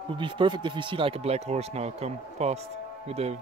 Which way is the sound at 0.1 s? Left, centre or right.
Centre.